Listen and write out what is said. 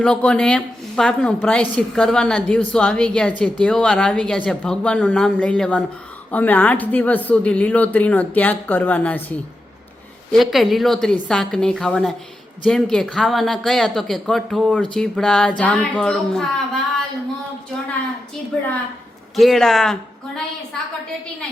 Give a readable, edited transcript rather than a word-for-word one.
લોકોને પાપનું પ્રાયશ્ચિત કરવાના દિવસો આવી ગયા છે, તહેવાર આવી ગયા છે, ભગવાનનું નામ લઈ લેવાનું. અમે 8 દિવસ સુધી લીલોતરીનો ત્યાગ કરવાના છીએ. એકેય લીલોતરી શાક નહીં ખાવાના. જેમ કે ખાવાના કયા? તો કે કઠોળ, ચીભડા, જામફળ, ચોખા, વાલ, મગ, ચણા, ચીભડા, કેળા. ઘણાએ સાકર ટેટીના.